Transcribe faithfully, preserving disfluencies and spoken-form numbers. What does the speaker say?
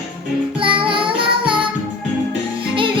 Ла-ла-ла-ла.